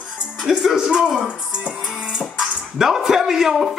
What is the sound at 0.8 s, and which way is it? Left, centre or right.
Speech, centre.